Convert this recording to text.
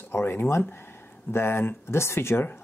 or anyone, then this feature